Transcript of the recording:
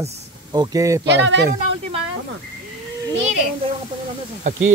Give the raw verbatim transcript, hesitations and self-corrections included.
¿O qué es para usted? Quiero ver una última vez. Mire. ¿Dónde van a poner la mesa? Aquí.